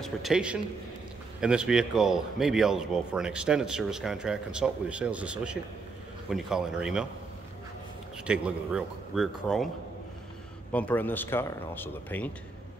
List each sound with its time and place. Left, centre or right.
0.0 s a man's voice: centre
8.2 s a man's voice: centre
10.7 s speech: centre